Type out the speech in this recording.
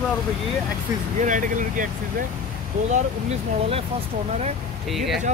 रुपए की एक्सिस, ये रेड कलर की एक्सिस है, 2019 मॉडल है, फर्स्ट ओनर है। ठीक है।